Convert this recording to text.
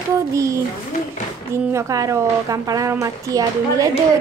Di mio caro Campanaro Mattia 2012.